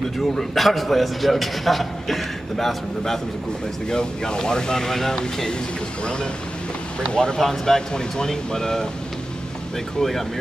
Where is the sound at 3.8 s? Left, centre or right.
Centre.